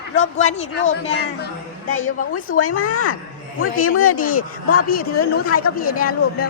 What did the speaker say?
รบกวนอีกรูปเนี่ย ได้อยู่บ่ อุ้ย สวยมาก อุ้ย ฝีมือดี บ่ พี่ถือ หนูถ่ายกับพี่แน่รูปเด้อ